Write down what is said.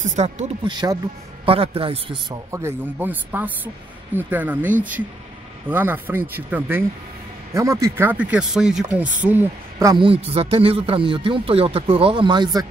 Está todo puxado para trás, pessoal. Olha aí, um bom espaço internamente, lá na frente também. É uma picape que é sonho de consumo para muitos, até mesmo para mim. Eu tenho um Toyota Corolla, mas